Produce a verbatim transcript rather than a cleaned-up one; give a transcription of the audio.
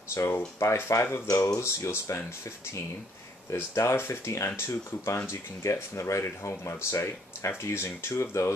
So buy five of those, you'll spend fifteen dollars. There's a dollar fifty on two coupons you can get from the Right at Home website. After using two of those,